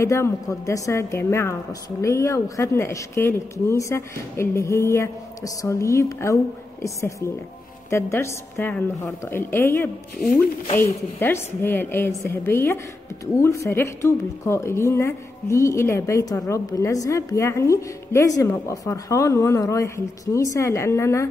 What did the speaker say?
مقدسة جامعة رسولية، وخدنا أشكال الكنيسة اللي هي الصليب أو السفينة. ده الدرس بتاع النهاردة. الآية بتقول، آية الدرس اللي هي الآية الذهبية بتقول: فرحت بالقائلين لي إلى بيت الرب نذهب. يعني لازم أبقى فرحان وأنا رايح الكنيسة، لأن أنا.